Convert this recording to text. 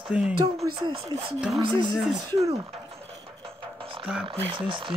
Don't resist. It's Don't resistance is resist. futile. Stop resisting.